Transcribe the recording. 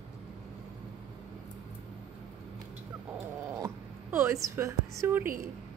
أوه، آسفة، sorry.